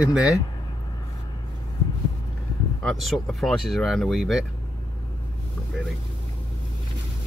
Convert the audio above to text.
In there. I had to swap the prices around a wee bit. Not really.